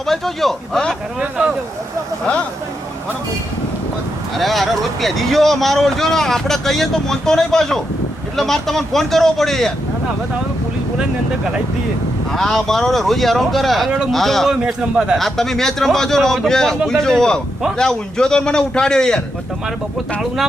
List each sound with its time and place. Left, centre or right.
0.0 s speech: centre
1.4 s a man's voice: centre
4.4 s speech: centre
12.3 s speech: centre
14.6 s a man's voice: centre
15.2 s a man's voice: centre